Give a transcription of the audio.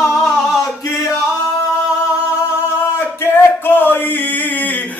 किया के कोई।